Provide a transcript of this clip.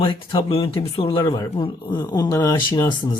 Matematikte tablo yöntemi soruları var. Ondan aşinasınız.